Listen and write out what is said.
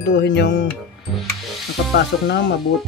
Duhin yung nakapasok na mabuti.